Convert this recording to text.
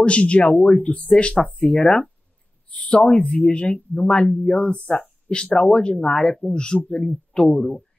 Hoje, dia 8, sexta-feira, Sol em Virgem, numa aliança extraordinária com Júpiter em Touro.